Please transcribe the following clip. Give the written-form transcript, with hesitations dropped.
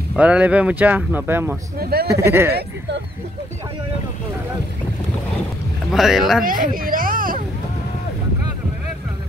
Órale, ve mucha, nos vemos. Nos vemos en el éxito. Para adelante.